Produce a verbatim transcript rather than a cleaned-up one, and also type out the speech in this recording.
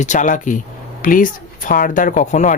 চালাকি। Please further কখনো আর।